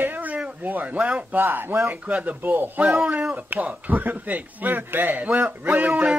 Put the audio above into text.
Worn by Incredible Hulk, the punk. He thinks he's bad. Really does.